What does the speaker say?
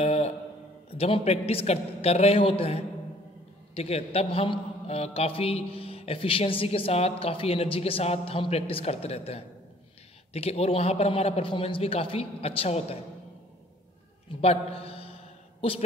जब हम प्रैक्टिस कर रहे होते हैं, ठीक है, तब हम काफ़ी एफिशिएंसी के साथ, काफ़ी एनर्जी के साथ हम प्रैक्टिस करते रहते हैं, ठीक है, और वहाँ पर हमारा परफॉर्मेंस भी काफ़ी अच्छा होता है। बट उस